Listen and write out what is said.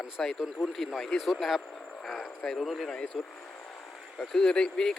ใส่ต้นทุนที่หน่อยที่สุดนะครับ ใส่ต้นทุนที่หน่อยที่สุด ก็คือในวิธี